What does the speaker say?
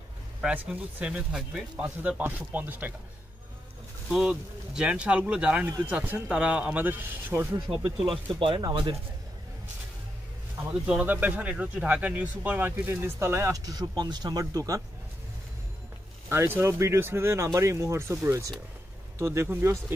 Price কিন্তু সেমে থাকবে 5550 টাকা। তো জেন্টস শালগুলো যারা নিতে চাচ্ছেন তারা আমাদের সরাসরি শপে চলে আসতে পারেন। আমাদের জনতা ফ্যাশন, এটা হচ্ছে ঢাকা নিউ সুপার মার্কেটের নিচতলায় 850 নম্বর দোকান। আর এছাড়াও ভিডিও স্ক্রিনে নাম্বারে ইমো হোয়াটসঅ্যাপ রয়েছে। তো দেখুন ভিউয়ার্স।